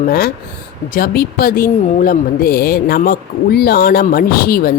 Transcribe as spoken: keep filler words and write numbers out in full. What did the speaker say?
நம்ம ஜபிப்பதின் மூலம் வந்து நமக்கு உள்ளான மனுஷி வந்து.